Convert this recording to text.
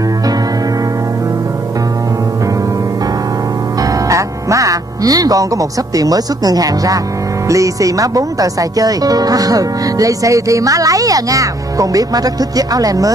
À, má à, con có một sấp tiền mới xuất ngân hàng ra. Lì xì má 4 tờ xài chơi. Lì xì thì má lấy à nha. Con biết má rất thích chiếc áo len mới.